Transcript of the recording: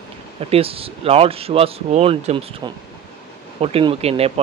That is Lord Shiva's own gemstone. 14 Mukhi Nepal.